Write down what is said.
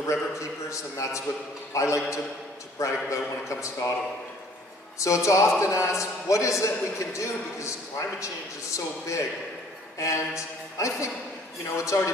Riverkeepers, and that's what I like to brag about when it comes to Ottawa. So it's often asked, what is it we can do, because climate change is so big? And I think, you know, it's already